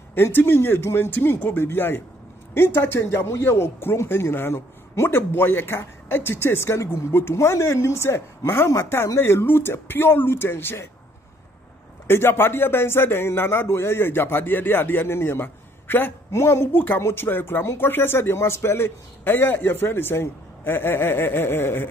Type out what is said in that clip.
Ntumi nyɛ adwuma, ntumi nkɔ baabi ayɛ. Interchange a moyɛ wɔ kurom ha nyinaa no, mode bɔ yɛ ka, kyekyɛ sika no gu mo bɔtɔ. Hwan na anim sɛ Mahama time na yɛ loot, pure loot and share? Agyapadeɛ bɛn sɛ dɛn Nana Addo yɛyɛ agyapadeɛ de adeɛ ne nneɛma. Hwɛ, mo a mo book a mo twerɛ kura, mo nkɔhwɛ sɛ deɛ mo aspɛle ɛyɛ yɛfrɛ ne sɛn.